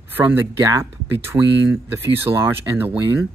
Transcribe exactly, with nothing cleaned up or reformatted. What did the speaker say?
From the gap between the fuselage and the wing.